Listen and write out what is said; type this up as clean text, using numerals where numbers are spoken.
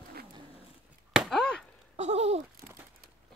Ah! Oh.